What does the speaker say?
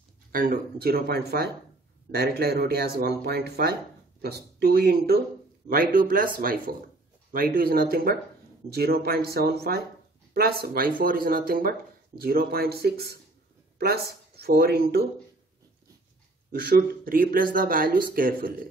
And 0.5 directly I wrote as 1.5 plus 2 into y2 plus y4. Y2 is nothing but 0.75 plus y4 is nothing but 0.6 plus 4 into, you should replace the values carefully.